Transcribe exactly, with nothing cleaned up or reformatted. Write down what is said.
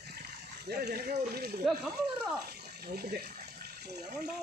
ஜெயராஜ், எனக்காக ஒரு மீன் விட்டுக்கோ. கம்மு வர்றா. நான் விட்டுட்டேன். எவன்டா?